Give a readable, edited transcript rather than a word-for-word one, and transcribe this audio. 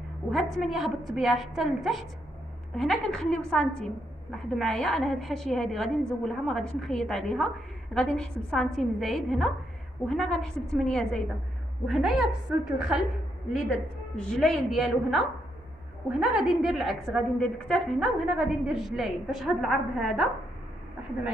وهاد 8 هبطت بها حتى لتحت. هنا كنخليو سنتيم. لاحظوا معايا أنا هاد الحاشية هذه غادي نزولها، ما غاديش نخيط عليها، غادي نحسب سنتيم زايد هنا، وهنا غنحسب 8 زايدة. وهنايا فصلت الخلف اللي درت الجلايل ديالو هنا، وهنا غادي ندير العكس، غادي ندير الكتاف هنا وهنا غادي ندير الجلايل باش هاد العرض هذا لاحظوا معايا.